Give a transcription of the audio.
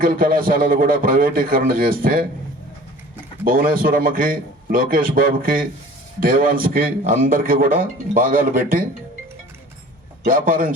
Medical కళాశాలలు కూడా ప్రైవేటీకరణ చేస్తే భువనేశ్వరమ్మకి, లోకేష్ బాబుకి, దేవాన్స్కి అందరికీ కూడా భాగాలు పెట్టి వ్యాపారం.